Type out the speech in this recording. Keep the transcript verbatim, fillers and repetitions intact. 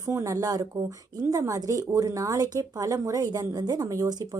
நல்லா இருக்கும். இந்த மாதிரி ஒரு நாளைக்கே பல முறை இதை வந்து நம்ம யோசிப்போம்.